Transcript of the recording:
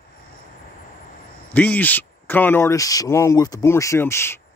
These con artists, along with the Boomer Simps,